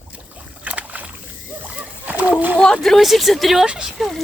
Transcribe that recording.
О, друзі, це трьошечка.